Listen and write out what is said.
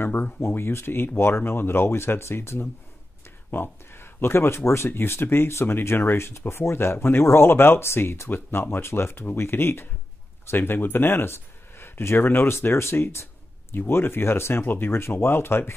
Remember when we used to eat watermelon that always had seeds in them? Well, look how much worse it used to be so many generations before that, when they were all about seeds with not much left that we could eat. Same thing with bananas. Did you ever notice their seeds? You would if you had a sample of the original wild type.